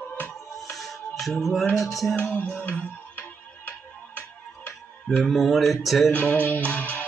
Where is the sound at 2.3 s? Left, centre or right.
Left.